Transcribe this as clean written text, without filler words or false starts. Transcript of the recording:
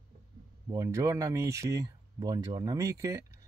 Buongiorno amici, buongiorno amiche.